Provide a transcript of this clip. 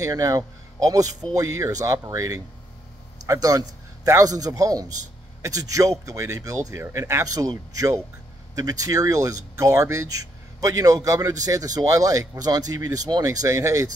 Here now, almost 4 years operating. I've done thousands of homes. It's a joke the way they build here, an absolute joke. The material is garbage. But, you know, Governor DeSantis, who I like, was on TV this morning saying, hey, it's